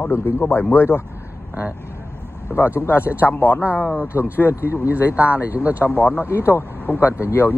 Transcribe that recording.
Đường kính có 70 thôi. Đấy. Và chúng ta sẽ chăm bón thường xuyên, thí dụ như giấy ta này chúng ta chăm bón nó ít thôi, không cần phải nhiều.